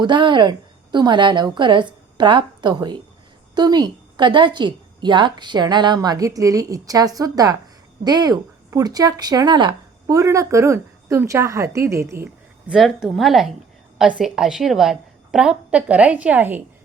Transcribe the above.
उदाहरण तुम्हाला लवकरच प्राप्त होईल. तुम्ही कदाचित या क्षणाला मागितलेली इच्छासुद्धा देव पुढच्या क्षणाला पूर्ण करून तुमच्या हाती देतील. जर तुम्हालाही असे आशीर्वाद प्राप्त करायचे आहे.